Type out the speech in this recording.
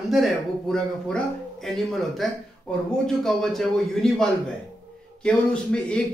अंदर है वो पूरा का पूरा एनिमल होता है। और वो जो कवच है वो यूनिवाल्व है, केवल उसमें एक